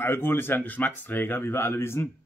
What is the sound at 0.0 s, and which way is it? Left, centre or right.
Speech, left.